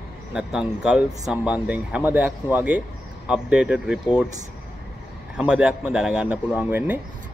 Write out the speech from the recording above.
නැත්නම් ගල්ෆ් සම්බන්ධයෙන් හැම දෙයක්ම වගේ අප්ඩේටඩ් රිපෝට්ස් හැම දෙයක්ම දැනගන්න පුළුවන් වෙන්නේ.